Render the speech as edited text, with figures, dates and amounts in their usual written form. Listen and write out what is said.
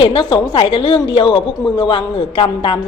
เห็นแล้วสงสัยแต่เรื่องเดียวอ่ะพวกมึงระวังเหอะกรรมตาม